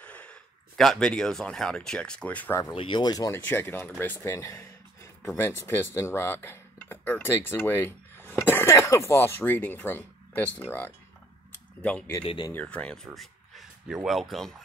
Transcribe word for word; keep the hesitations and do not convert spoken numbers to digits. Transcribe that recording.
Got videos on how to check squish properly. You always want to check it on the wrist pin. Prevents piston rock, or takes away false reading from piston rock. Don't get it in your transfers. You're welcome.